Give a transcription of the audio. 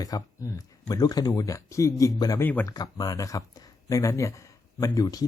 ครับเหมือนลูกธนูเนี่ยที่ยิงไปแล้วไม่มีวันกลับมานะครับ ดังนั้นเนี่ยมันอยู่ที่